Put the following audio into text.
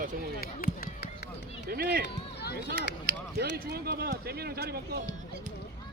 정우미. 재민이 괜찮아. 재현이 중앙 가봐. 재민이랑 자리 바꿔.